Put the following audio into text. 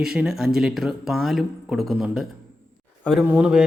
അനീഷിന് 5 ലിറ്റർ പാലും കൊടുക്കുന്നുണ്ട്. അവർ 3 പേര്.